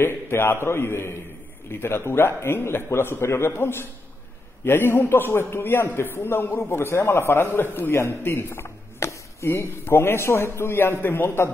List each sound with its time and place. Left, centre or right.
0.0 s a man's voice: left